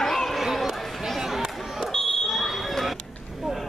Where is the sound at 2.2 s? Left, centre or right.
Centre.